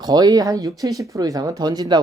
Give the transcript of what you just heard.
거의 한 6, 70% 이상은 던진다고.